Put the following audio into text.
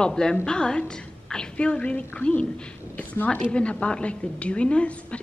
Problem, but I feel really clean. It's not even about like the dewiness, but